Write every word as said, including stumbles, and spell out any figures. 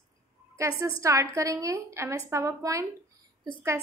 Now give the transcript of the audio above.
कैसे स्टार्ट करेंगे M S power point, तो इसका।